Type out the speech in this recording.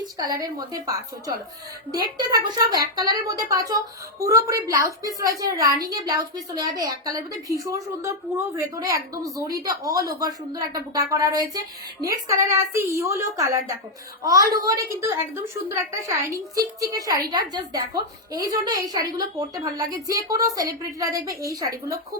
কালারের মধ্যে পাচ্ছ। চলো দেখতে থাকো, সব এক কালারের মধ্যে পাচ্ছ। পুরোপুরি ব্লাউজ পিস রয়েছে, রানিং এ ব্লাউজ পিস চলে যাবে এক কালারের মধ্যে, ভীষণ সুন্দর, পুরো ভেতরে একদম জরিতে অল ওভার সুন্দর একটা বুটা করা রয়েছে। নেক্সট কালারে আসি ইয়েলো কালার। দেখো অল ওভারে কিন্তু একদম সুন্দর একটা শাইনিং চিকচিকে শাড়িটা, জাস্ট দেখো। এই জন্য এই শাড়িগুলো পরতে ভালো লাগে, যে কোনো সেলিব্রিটিরা দেখবে এই শাড়িগুলো খুব।